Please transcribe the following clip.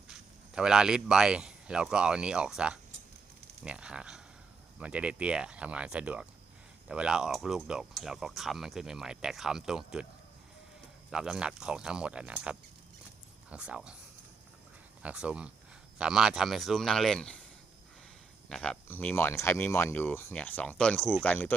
ถ้าเวลาริดใบเราก็เอานี้ออกซะ เนี่ยฮะ มันจะได้เตี้ยทำงานสะดวก แต่เวลาออกลูกดก เราก็ค้ำมันขึ้นใหม่ๆ แต่ค้ำตรงจุด รับน้ำหนักของทั้งหมดนะครับ ทั้งเสา ทั้งซุ้ม สามารถทำเป็นซุ้มนั่งเล่น นะครับ มีหมอนใครมีหมอนอยู่เนี่ยสองต้นคู่กันหรือต้น